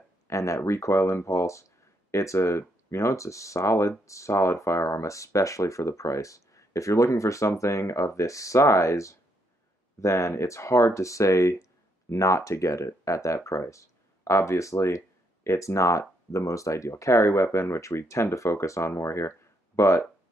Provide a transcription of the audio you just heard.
and that recoil impulse. It's a solid, solid firearm, especially for the price. If you're looking for something of this size, then it's hard to say not to get it at that price. Obviously, it's not the most ideal carry weapon, which we tend to focus on more here, but